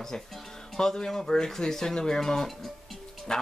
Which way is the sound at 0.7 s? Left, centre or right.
Left.